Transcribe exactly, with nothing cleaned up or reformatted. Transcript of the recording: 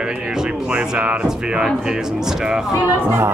That usually plays out. It's V I Ps and stuff. Wow.